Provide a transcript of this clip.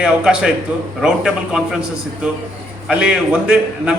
ಅವಕಾಶ ಇತ್ತು, round table conferences ಇತ್ತು. ಅಲ್ಲಿ ಒಂದೇ.